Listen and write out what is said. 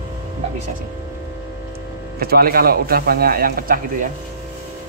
Nggak bisa sih. Kecuali kalau udah banyak yang pecah gitu ya.